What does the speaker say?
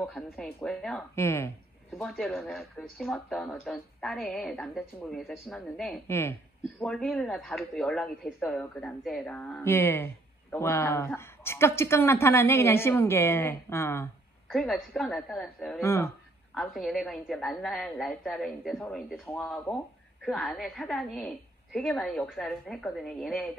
감사했고요. 예. 두 번째로는 그 심었던 어떤 딸의 남자친구를 위해서 심었는데 9월 1일 날 바로 또 연락이 됐어요. 그 남자애랑. 너무 와. 감사. 즉각 즉각 나타났네, 그냥 심은 게. 그러니까 즉각 나타났어요. 그래서 아무튼 얘네가 이제 만날 날짜를 이제 서로 이제 정하고 그 안에 사단이 되게 많이 역사를 했거든요. 얘네.